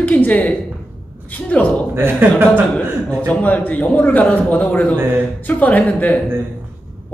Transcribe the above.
이렇게 이제 힘들어서 전판책을 정말 이제 영어를 갈아서 번역을 해서 출판을 했는데.